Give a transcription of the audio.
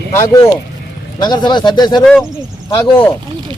ಹಾಗೂ ನಗರಸಭೆ ಸದಸ್ಯರು ಹಾಗೂ.